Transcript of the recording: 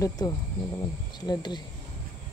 Tuh teman-teman, seledri.